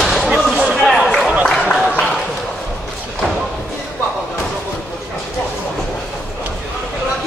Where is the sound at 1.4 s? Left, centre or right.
Centre.